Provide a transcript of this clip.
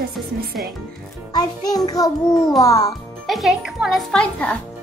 Is missing? I think Aurora. Okay, come on, let's find her.